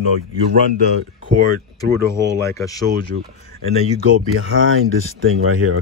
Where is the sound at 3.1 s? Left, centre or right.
Right.